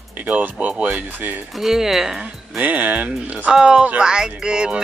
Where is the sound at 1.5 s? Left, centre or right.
Centre.